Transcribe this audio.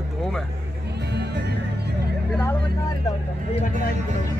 धूम है।